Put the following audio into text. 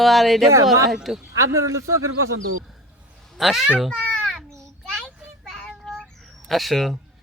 আর এটা বড় একটু। আপনার হলো চোখের পছন্দ। আসো আসো।